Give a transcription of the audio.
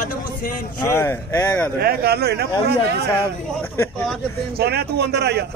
حسین شیخ۔ ہاں، ایہہ گل۔ ایہہ گل ہوئی نا۔ ایہہ وی حاجی صاحب۔ سوہنیا، توں اندر آ جا۔